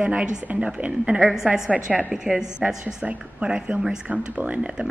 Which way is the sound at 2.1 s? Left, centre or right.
Centre.